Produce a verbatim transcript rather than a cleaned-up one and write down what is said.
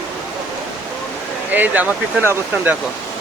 এই যে আমার পিছনে অবস্থান দেখো।